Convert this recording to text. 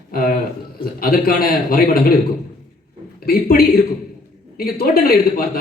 அதற்கான வரைபடங்கள் இருக்கும். இப்படி இருக்கும். நீங்க தோட்டங்களை எடுத்து பார்த்தால்.